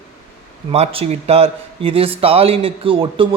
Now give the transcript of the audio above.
மாற்றிவிட்டார். இது ஸ்டாலினுக்கு ஒட்டுமொத்த.